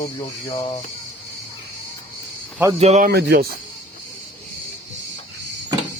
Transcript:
Oluyoruz ya. Hadi devam ediyoruz.